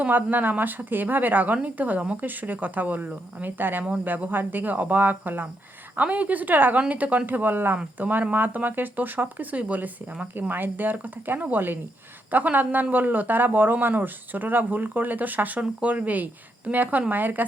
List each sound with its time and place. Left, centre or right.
0.0 s speech: right